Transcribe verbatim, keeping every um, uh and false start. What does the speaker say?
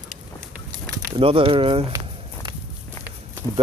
Another uh,